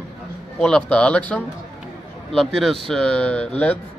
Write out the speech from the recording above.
Όλα αυτά άλλαξαν. Λαμπτήρες LED.